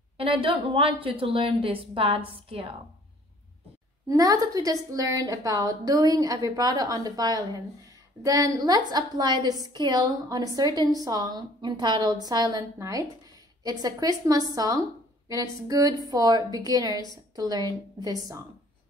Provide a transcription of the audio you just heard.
And I don't want you to learn this bad skill. Now that we just learned about doing a vibrato on the violin, then let's apply this skill on a certain song entitled Silent Night. It's a Christmas song and it's good for beginners to learn this song.